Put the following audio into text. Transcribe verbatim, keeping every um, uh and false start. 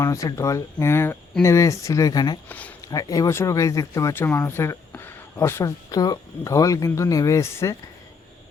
মানুষের ঢল নেমে নেমে এসেছিলো এখানে। আর এবছরও গাইজ দেখতে পাচ্ছ মানুষের অসত্য ঢল কিন্তু নেমে এসছে।